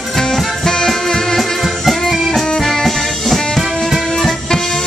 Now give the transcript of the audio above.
(no speech)